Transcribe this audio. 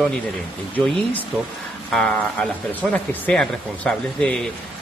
Inherentes. Yo insto a las personas que sean responsables de